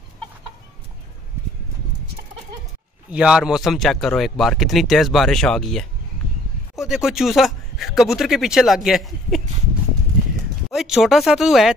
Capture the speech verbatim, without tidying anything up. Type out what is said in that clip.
यार मौसम चेक करो एक बार, कितनी तेज़ बारिश आ गई है। वो देखो चूसा कबूतर के पीछे लग गया है। ओए छोटा सा तो है।